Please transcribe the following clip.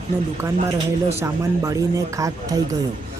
દુકાનમાં રહેલો સામાન બળીને ખાખ થઈ ગયો.